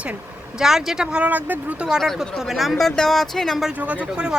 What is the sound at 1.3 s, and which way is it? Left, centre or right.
Speech, right.